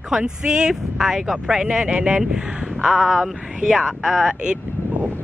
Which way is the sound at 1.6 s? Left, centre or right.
Right.